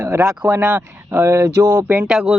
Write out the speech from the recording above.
રાખવાના. જો પેન્ટાગોન.